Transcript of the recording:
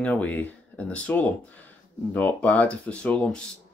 Away in the Solum. Not bad if the Solum.